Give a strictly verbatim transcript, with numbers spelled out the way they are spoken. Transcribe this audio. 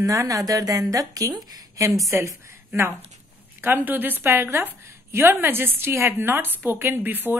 None other than the king himself. Now, come to this paragraph. Your Majesty had not spoken before.